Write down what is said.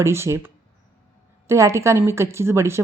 बडीशेप. तर या ठिकाणी मी कच्चीच बडीशेप.